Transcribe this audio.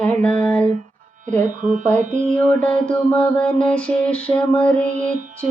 രഘുപതിയൊടതുമവനശേഷമറിയിച്ചു.